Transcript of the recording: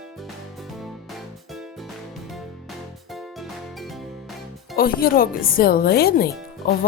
Огірок зелений.